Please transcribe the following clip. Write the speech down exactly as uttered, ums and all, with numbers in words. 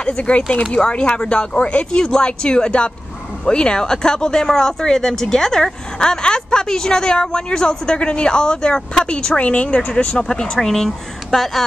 Is a great thing if you already have a dog, or if you'd like to adopt, you know, a couple of them or all three of them together. Um, as puppies, you know, they are one years old, so they're gonna need all of their puppy training, their traditional puppy training. But, uh,